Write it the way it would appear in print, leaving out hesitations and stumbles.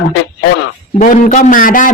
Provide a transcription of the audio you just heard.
10 บน บนก็มาได้